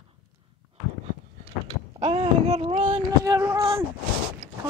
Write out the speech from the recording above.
I gotta run, I gotta run.